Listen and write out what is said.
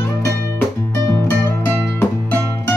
(no speech)